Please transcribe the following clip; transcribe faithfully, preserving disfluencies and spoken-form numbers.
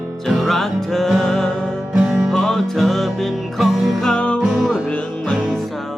จะรักเธอ เพราะเธอเป็นของเขาเรื่องมันเศร้า